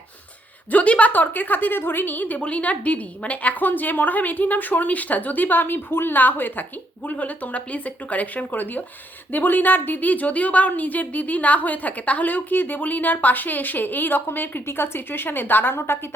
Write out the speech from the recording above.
যদি বা তর্কের খাতিরে ধরে নিই দেবলীনার দিদি, মানে এখন যে মনে হয় মেয়েটির নাম শর্মিষ্ঠা, যদি বা আমি ভুল না হয়ে থাকি, ভুল হলে তোমরা প্লিজ একটু কারেকশন করে দিও। দেবলীনার দিদি যদিও বা ওর নিজের দিদি না হয়ে থাকে, তাহলেও কি দেবলীনার পাশে এসে এই রকমের ক্রিটিক্যাল সিচুয়েশনে দাঁড়ানোটা কি